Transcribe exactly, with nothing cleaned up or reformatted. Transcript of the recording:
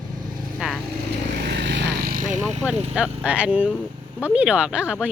ค่ะ ค่ะไม้มงคลแต่เอ้ออัน บ่มีดอกแล้วค่ะบ่